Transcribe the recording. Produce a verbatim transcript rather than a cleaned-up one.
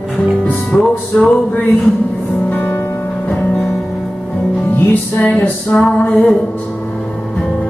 And spoke so brief. You sang a sonnet.